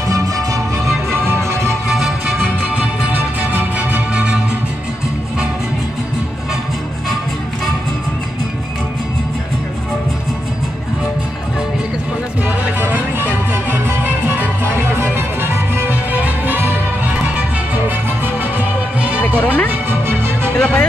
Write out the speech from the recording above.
Dile que se ponga su gorro de corona y que se lo ponga. ¿De corona? ¿Te lo puedes?